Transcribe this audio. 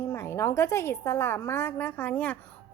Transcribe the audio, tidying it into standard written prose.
ใหม่ น้องก็จะอิสระมากนะคะเนี่ย